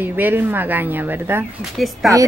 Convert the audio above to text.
Maribel Magaña, ¿verdad? Aquí está.